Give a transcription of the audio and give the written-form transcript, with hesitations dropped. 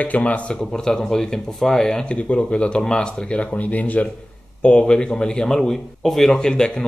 Vecchio mazzo che ho portato un po' di tempo fa e anche di quello che ho dato al master, che era con i Danger poveri, come li chiama lui, ovvero che il deck non